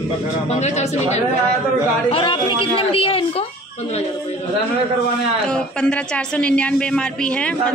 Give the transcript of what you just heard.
15,499। और आपने कितने में दिया है इनको? 15,000 रुपये। तो 15,499 MRP है।